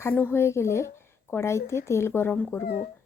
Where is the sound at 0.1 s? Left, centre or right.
Left.